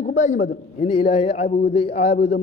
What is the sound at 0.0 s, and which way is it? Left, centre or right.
A man's voice, left.